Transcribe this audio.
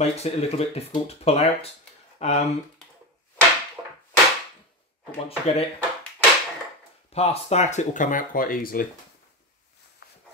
Makes it a little bit difficult to pull out. But once you get it past that, it will come out quite easily.